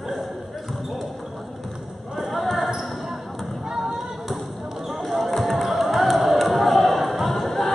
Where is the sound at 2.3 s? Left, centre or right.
Centre.